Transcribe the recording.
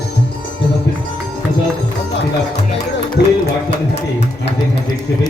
तसंच तिला पुढील वाटचालीसाठी हार्दिक हार्दिक शुभेच्छा.